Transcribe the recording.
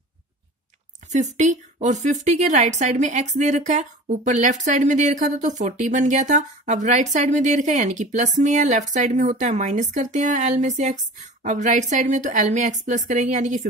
50 और 50 के right side में x दे रखा है, ऊपर लेफ्ट साइड में दे रखा था तो 40 बन गया था। अब राइट साइड में दे रखा है यानी कि प्लस में है, लेफ्ट साइड में होता है माइनस करते हैं L में से x। अब राइट साइड में तो L में x plus करेंगे यानी कि।